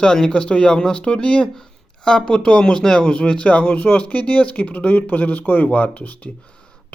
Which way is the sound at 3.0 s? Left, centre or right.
Left.